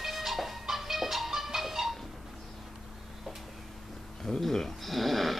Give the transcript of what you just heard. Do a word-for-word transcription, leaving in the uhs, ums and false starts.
Ooh.